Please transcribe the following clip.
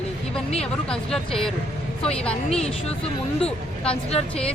ఇవన్నీ ఎవరు కన్సిడర్ చేయరు. సో ఇవన్నీ ఇష్యూస్ ముందు కన్సిడర్ చేసి.